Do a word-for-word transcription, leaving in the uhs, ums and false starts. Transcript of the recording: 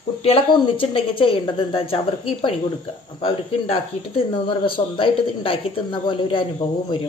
കുട്ടികളൊക്കെ ഒന്നിച്ചുണ്ടെങ്കിൽ ചെയ്യേണ്ടത് എന്താ വെച്ചാൽ അവർക്ക് ഈ പണി കൊടുക്കുക. അപ്പോൾ അവർക്ക് ഉണ്ടാക്കിയിട്ട് തിന്നുമെന്ന് പറയുമ്പോൾ സ്വന്തമായിട്ട് ഉണ്ടാക്കി തിന്ന പോലെ ഒരു അനുഭവവും വരും.